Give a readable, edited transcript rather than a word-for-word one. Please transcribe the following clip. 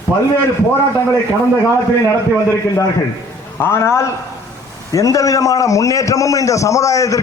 பல்வேறு போராட்டங்களை கடந்த காலத்திலே நடத்தி வந்திருக்கின்றார்கள். ஆனால் எந்த விதமான முன்னேற்றமும் இந்த சமுதாயத்திற்கு.